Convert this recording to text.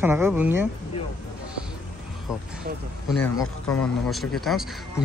Qanaqa bunga? Yo'q. Xo'p. Buni ham orqa tomonidan boshlab ketamiz.